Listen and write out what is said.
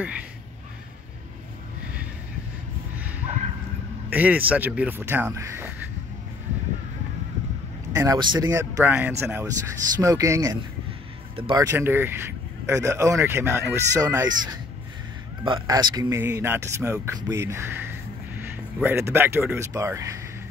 It is such a beautiful town. And I was sitting at Brian's and I was smoking, and the bartender or the owner came out and was so nice about asking me not to smoke weed right at the back door to his bar.